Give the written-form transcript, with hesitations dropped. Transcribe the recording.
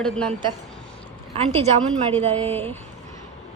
ಮಾಡಿದ್ನಂತೆ. Aunty jamun ಮಾಡಿದ್ದಾರೆ.